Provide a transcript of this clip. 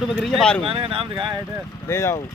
बिक रही है बारू। दुकान का नाम दिखाया, एड्रेस। ले जाओ।